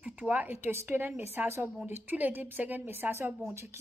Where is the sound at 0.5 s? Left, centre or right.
Right.